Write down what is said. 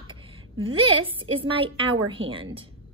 This is my hour hand.